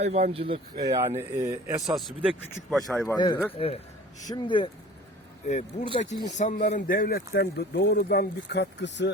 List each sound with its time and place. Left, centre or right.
0.0 s speech: right
1.9 s speech: centre
3.2 s speech: centre
5.9 s speech: left